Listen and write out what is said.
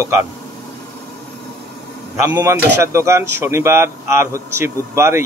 দোকান, ভ্রাম্যমাণ ধোসার দোকান। শনিবার আর হচ্ছে বুধবার এই।